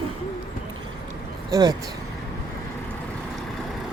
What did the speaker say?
Evet.